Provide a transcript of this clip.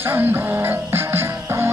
上路。